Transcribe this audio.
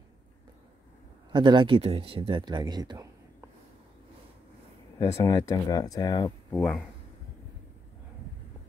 Ada lagi tuh, situ ada lagi situ. Saya sengaja nggak saya buang.